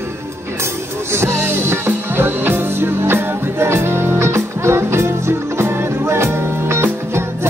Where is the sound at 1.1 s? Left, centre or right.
Right.